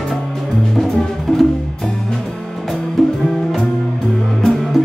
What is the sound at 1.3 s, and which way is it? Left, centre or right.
Music, left.